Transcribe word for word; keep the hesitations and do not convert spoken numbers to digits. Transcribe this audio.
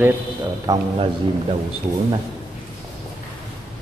Ở trong là dìm đầu xuống này.